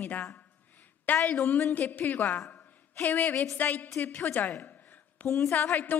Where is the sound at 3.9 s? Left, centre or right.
Left.